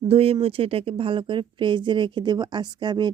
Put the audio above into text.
ধুয়ে মুছে এটাকে ভালো করে ফ্রিজে রেখে দেবো। আজকে আমি।